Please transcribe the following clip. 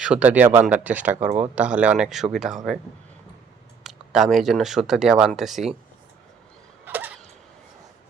সুতা দিয়া বান্ধার চেষ্টা করব, তাহলে অনেক সুবিধা হবে। তা আমি এই জন্য সুতা দিয়া বানতেছি।